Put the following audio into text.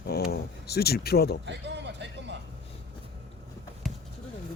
스위치 필요하다.